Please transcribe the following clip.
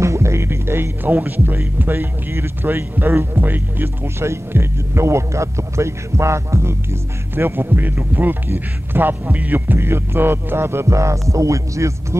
288 on the straight play, get it straight, earthquake, it's gon' shake, and you know I got to bake my cookies. Never been a rookie, pop me a pill, da da da da, so it just cook.